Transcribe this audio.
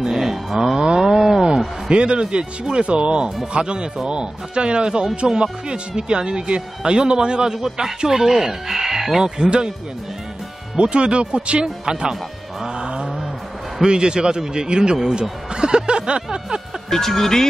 네. 아, 얘네들은 이제 시골에서 뭐 가정에서 닭장이라 해서 엄청 막 크게 짓는 게 아니고 이게 이 정도만 해가지고 딱 키워도 굉장히 이쁘겠네. Mottled Cochin Bantam. 아, 그리고 이제 제가 좀 이제 이름 좀 외우죠. 이 친구들이.